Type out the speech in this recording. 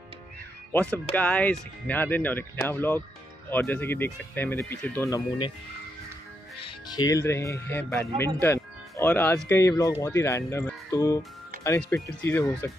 What's up guys, एक नया दिन और एक नया व्लॉग। और जैसे कि देख सकते हैं मेरे पीछे दो नमूने खेल रहे हैं बैडमिंटन। और आज का ये व्लॉग बहुत ही रैंडम है, तो अनएक्सपेक्टेड चीज़ें हो सकती।